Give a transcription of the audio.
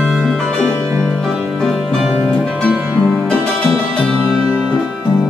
(no speech)